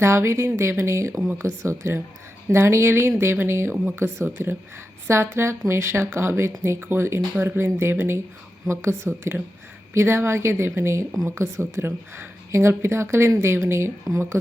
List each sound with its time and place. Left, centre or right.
0.0 s speech: right
1.1 s speech: centre
1.4 s speech: right